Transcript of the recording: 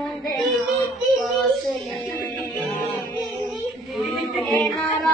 देना फासले।